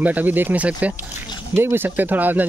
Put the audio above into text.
But अभी देख नहीं सकते, देख भी सकते थोड़ा।